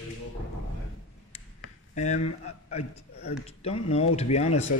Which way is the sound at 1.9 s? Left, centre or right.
Centre.